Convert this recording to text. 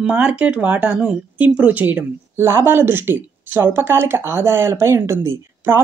Market వాటాను improve చేయడం. లాభాల దృష్టి స్వల్పకాలిక ఆదాయాలపై ఉంటుంది.